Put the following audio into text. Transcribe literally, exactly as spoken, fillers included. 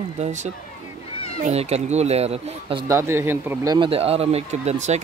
Dat is het. En je kan go leren. Als dat je geen probleem met de arm, ik heb dan.